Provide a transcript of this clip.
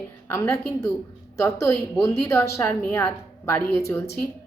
আমরা কিন্তু ততই বন্দিদশার মেয়াদ বাড়িয়ে চলছি।